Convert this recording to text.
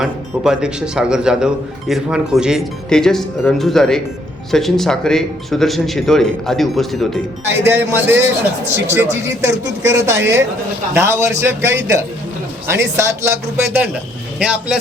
उपाध्यक्ष सागर जाधव, इरफान खोजे, तेजस रणझुजारे, सचिन साखरे, सुदर्शन शितोळे आदी उपस्थित होते. कायद्यामध्ये शिक्षेची जी तरतूद करत आहे, 10 वर्ष कैद आणि 7 लाख रुपये दंड, हे आपल्या.